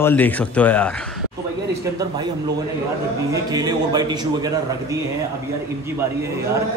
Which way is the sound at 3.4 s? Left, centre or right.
Centre.